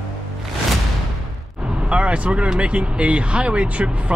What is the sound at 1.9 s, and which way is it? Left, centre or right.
Speech, right.